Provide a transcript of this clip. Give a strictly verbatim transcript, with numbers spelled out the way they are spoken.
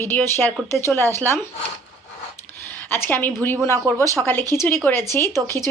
Video share করতে চলে আসলাম। আজকে আমি ভুড়ি বোনা করব। সকালে খিচুড়ি করেছি, তো খিচুড়ি।